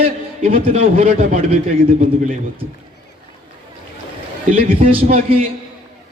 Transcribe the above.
ಇವತ್ತು ನಾವು ಹೋರಾಟ ಮಾಡಬೇಕಾಗಿದೆ ಬಂಧುಗಳೇ. ಇವತ್ತು ಇಲ್ಲಿ ವಿಶೇಷವಾಗಿ.